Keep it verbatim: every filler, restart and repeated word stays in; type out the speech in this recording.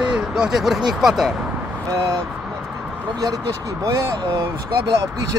Do těch vrchních pater. Probíhaly těžké boje, škola byla obklíčena.